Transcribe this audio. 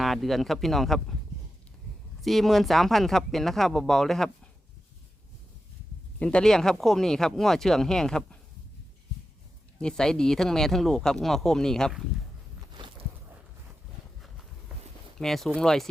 5 เดือนครับพี่น้องครับ 43,000ครับเป็นราคาเบาๆเลยครับ เป็นตะเลี่ยงครับโคมนี่ครับง้อเชื่องแห้งครับ นิสัยดีทั้งแม่ทั้งลูกครับง้อโคมนี่ครับ แม่สูง